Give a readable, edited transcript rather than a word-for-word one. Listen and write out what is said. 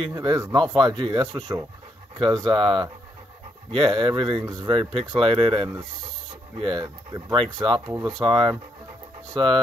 There's not 5G, that's for sure. Because, yeah, everything's very pixelated and it's, yeah, it breaks up all the time. So.